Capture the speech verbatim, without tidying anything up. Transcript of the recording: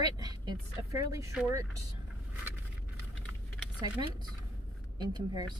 It's a fairly short segment in comparison.